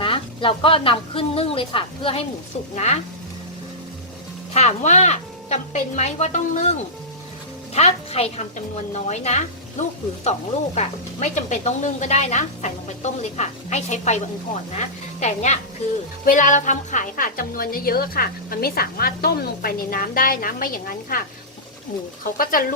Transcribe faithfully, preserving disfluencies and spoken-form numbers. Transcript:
นะเราก็นำขึ้นนึ่งเลยค่ะ เพื่อให้หมูสุกนะ ถามว่าจำเป็นไหมว่าต้องนึ่ง ถ้าใครทำจำนวนน้อยนะ ลูกหรือสองลูกอะ่ะ ไม่จำเป็นต้องนึ่งก็ได้นะ ใส่ลงไปต้มเลยค่ะ ให้ใช้ไฟอ่อนๆนะ แต่เนี้ยคือเวลาเราทำขายค่ะจำนวนเยอะๆค่ะ มันไม่สามารถต้มลงไปในน้ำได้นะ ไม่อย่างนั้นค่ะ หมูเขาก็จะ